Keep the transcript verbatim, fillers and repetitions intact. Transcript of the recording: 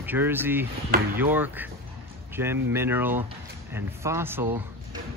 Jersey, New York, Gem, Mineral, and Fossil.